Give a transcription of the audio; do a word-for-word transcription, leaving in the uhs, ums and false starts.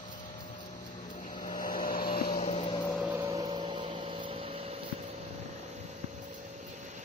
(no speech)